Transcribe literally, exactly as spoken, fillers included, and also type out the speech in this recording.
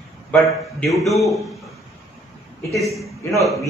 But due to it is, you know, we